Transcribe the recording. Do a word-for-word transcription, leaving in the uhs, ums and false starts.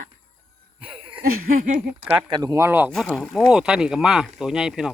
กัดกันหัวหลอกหมดโอ้ท่านี่ก็มาตัวใหญ่พี่น้อง